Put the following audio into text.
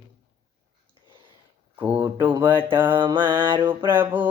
કુટુંબ તમારું પ્રભુ.